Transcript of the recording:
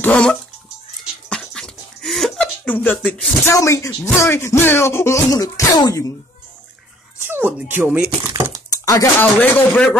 Mama. I do nothing. Tell me right now or I'm gonna kill you. You wouldn't kill me. I got a Lego brick.